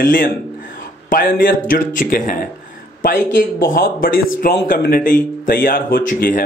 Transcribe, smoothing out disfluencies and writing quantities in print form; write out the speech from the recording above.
Million pioneer जुड़ चुके हैं। पाई की एक बहुत बड़ी स्ट्रॉन्ग कम्युनिटी तैयार हो चुकी है।